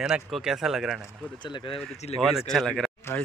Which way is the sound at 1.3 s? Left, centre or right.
Centre.